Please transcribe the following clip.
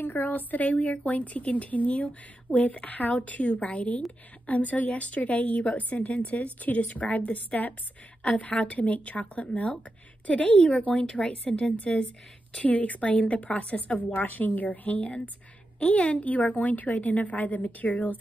Girls, today we are going to continue with how to writing. So yesterday you wrote sentences to describe the steps of how to make chocolate milk. Today you are going to write sentences to explain the process of washing your hands, and you are going to identify the materials.